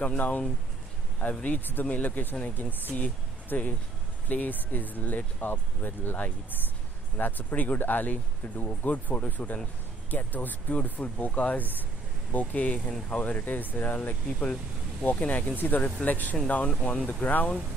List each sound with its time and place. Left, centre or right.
0.0 s speech: left
15.0 s speech: left